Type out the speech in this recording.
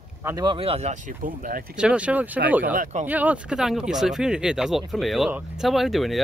And they won't realise there's actually a bump there. If you can Shall we look now? Yeah, oh, look at the angle. You see, from here, Daz, look, from here, look. Tell what you're doing here.